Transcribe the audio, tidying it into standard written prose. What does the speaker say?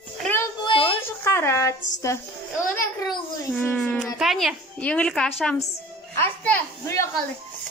Круглый. Тоже қара түсті. О да круглый. Кәне, Еңлік, ашамыз. Ашты, бөлек қалды.